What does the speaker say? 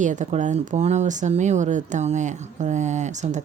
ஏற்றக்கூடாதுன்னு போன வருஷமே ஒருத்தவங்க ஒரு சொந்த.